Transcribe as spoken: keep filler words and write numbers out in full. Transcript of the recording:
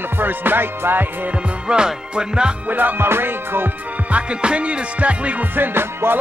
The first night, Right, hit him and run. But not without my raincoat. I continue to stack legal tender while